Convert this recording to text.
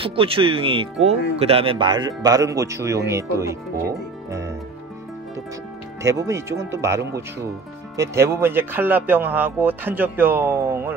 풋고추용이 있고 그 다음에 마른 고추용이 또 있고, 예. 또 대부분 이쪽은 또 마른 고추. 대부분 이제 칼라병하고 탄저병을.